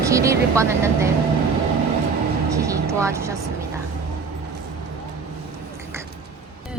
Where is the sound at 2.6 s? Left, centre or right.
Centre.